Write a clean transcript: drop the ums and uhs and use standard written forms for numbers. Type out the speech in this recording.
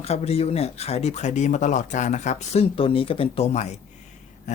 คับวิทยุเนี่ยขายดิบขายดีมาตลอดกาลนะครับ ซึ่งตัวนี้ก็เป็นตัวใหม่